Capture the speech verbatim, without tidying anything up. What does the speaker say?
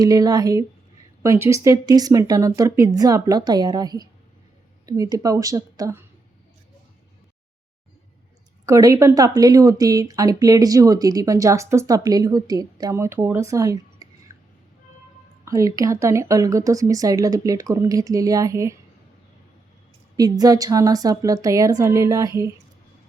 दिलेला आहे. पंचवीस ते तीस मिनटानंतर पिझ्झा आपला तयार आहे. तुम्ही ते पाहू शकता. कढई पण तापलेली होती आणि प्लेट जी होती ती पण जास्तच तापलेली होती, त्यामुळे थोडंसं हल हलक्या हाताने अलगतच मी साईडला ती प्लेट करून घेतलेली आहे. पिझ्झा छान असा आपला तयार झालेला आहे.